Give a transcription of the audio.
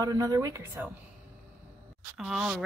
Another week or so. All